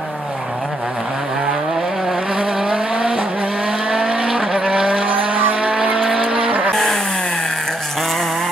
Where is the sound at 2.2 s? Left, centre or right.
Right.